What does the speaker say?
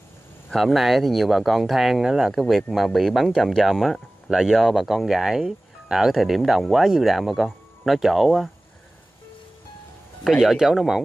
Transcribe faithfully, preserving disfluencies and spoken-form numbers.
Hôm nay thì nhiều bà con than đó là cái việc mà bị bắn chòm chòm á là do bà con gãi ở thời điểm đồng quá dư đạm bà con. Nó chỗ á, cái vỏ chấu nó mỏng.